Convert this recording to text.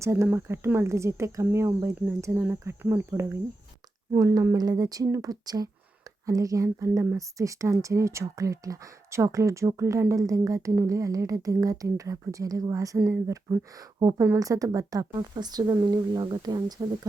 ಅಂಚಾದ್ ನಮ ಕಟ್ ಮಲ್ದಿಜಿ ಇತ್ತೆ ಕಮ್ಮಿ ಆವೊಂದು ಬೈದ್ಂಡ್ ಅಂಚ ನನ ಕಟ್ ಮಲ್ಪೊಡು ಅವೆನ್. ಮೂಲು ನಮ್ಮೆಲ್ಲದ ಚಿನ್ನು ಪುಚ್ಚೆ ಅಲೆಗ್ ಯಾನ್ ಪಂಡ ಮಸ್ತ್ ಇಷ್ಟ. ಅಂಚನೆ ಚಾಕ್ಲೇಟ್ಲ ಚಾಕ್ಲೇಟ್ ಜೋಕುಲ್ಡಾಂಡಲ ದೆಂಗಾ ತಿನೊಲಿ, ಅಲೆಡ ದೆಂಗಾ ತಿನ್ರೆ ಆಪುಜಿ, ಅಲೆಗ್ ವಾಸನೆ ಬರ್ಪುಂಡು. Open ಮಲ್ಸತ್ ಬತ್ತಾಪ. First the mini vlog ಅತೆ ಅಂಚಾದ್.